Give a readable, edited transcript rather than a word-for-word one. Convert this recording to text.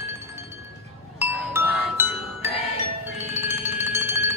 I want to break free.